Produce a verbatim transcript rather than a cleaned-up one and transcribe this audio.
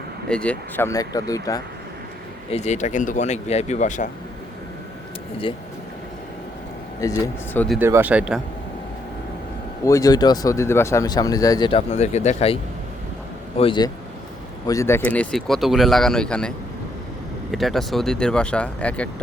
এই যে সামনে একটা, দুইটা, এই যে এটা কিন্তু অনেক ভিআইপি বাসা। এই যে এই যে সৌদিদের বাসা এটা। ওই যে ওইটাও সৌদিদের বাসা। আমি সামনে যাই, যেটা আপনাদেরকে দেখাই। ওই যে ওই যে দেখেন এসি কতগুলো লাগানো এখানে। এটা একটা সৌদিদের বাসা, এক একটা।